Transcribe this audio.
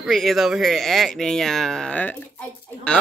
Is over here acting, y'all.